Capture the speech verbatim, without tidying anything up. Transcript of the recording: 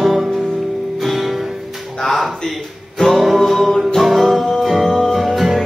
อี สามสี่โกโอ้ย